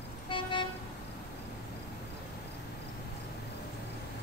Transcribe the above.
(no speech)